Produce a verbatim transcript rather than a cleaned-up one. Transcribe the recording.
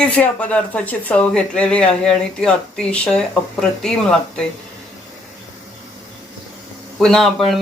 या पदार्थाची चव घेतलेली आहे आणि ती अतिशय अप्रतिम लागते. पुन्हा आपण.